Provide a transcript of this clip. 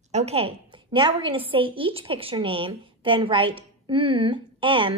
Okay, now we're going to say each picture name, then write M, M.